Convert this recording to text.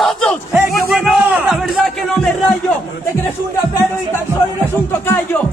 ¡Qué bueno eres! La verdad que no me rayo. Te crees un rapero y tan solo eres un tocayo.